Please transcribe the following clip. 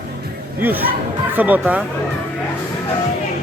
Już sobota.